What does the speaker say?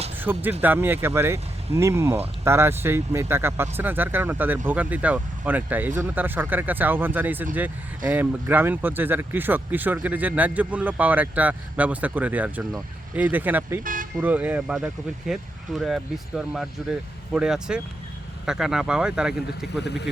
সবজির দামই একেবারে নিম্ন, তারা সেই টাকা পাচ্ছে না, যার কারণে তাদের ভোগান্তিটাও অনেকটা। এই জন্য তারা সরকারের কাছে আহ্বান জানিয়েছেন যে গ্রামীণ পর্যায়ে যারা কৃষকের যে ন্যায্য মূল্য পাওয়ার একটা ব্যবস্থা করে দেওয়ার জন্য। এই দেখেন আপনি পুরো বাঁধাকপির ক্ষেত পুরো বিস্তর মাঠ জুড়ে পড়ে আছে, টাকা না পাওয়ায় তারা কিন্তু ঠিকমতো বিক্রি।